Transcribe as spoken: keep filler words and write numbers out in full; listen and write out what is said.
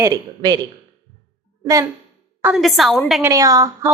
Very good, very good. Then അതിന്റെ sound എങ്ങനെയാ?